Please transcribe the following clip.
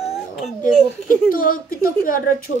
और देखो कितना कितना प्यारा छोटू।